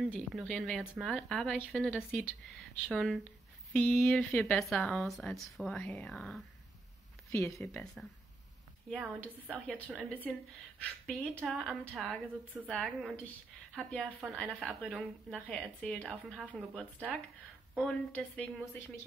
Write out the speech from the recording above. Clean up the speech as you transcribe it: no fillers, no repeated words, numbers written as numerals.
Die ignorieren wir jetzt mal, aber ich finde, das sieht schon viel, viel besser aus als vorher. Viel, viel besser. Ja, und es ist auch jetzt schon ein bisschen später am Tage sozusagen und ich habe ja von einer Verabredung nachher erzählt auf dem Hafengeburtstag und deswegen muss ich mich